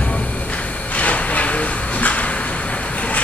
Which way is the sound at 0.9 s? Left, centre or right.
Left.